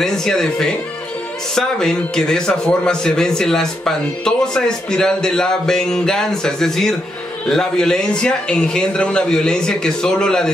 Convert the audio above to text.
De fe, saben que de esa forma se vence la espantosa espiral de la venganza, es decir, la violencia engendra una violencia que solo la